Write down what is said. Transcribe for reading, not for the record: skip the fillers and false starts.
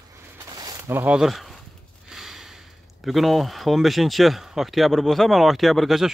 Mana hozir bugun 15 oktyabr bo'lsa, mana oktyabrgacha.